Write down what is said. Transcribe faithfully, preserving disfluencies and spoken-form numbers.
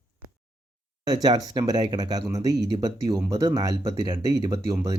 Chance നമ്പറായി കണക്കാക്കുന്നത് ഇരുപത്തി ഒമ്പത്, നാൽപ്പത്തി രണ്ട്, ഇരുപത്തി ഒമ്പത്.